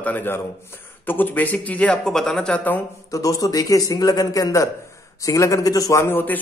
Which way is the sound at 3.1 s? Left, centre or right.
Left.